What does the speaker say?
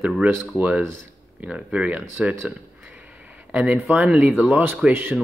The risk was, very uncertain. And then finally, the last question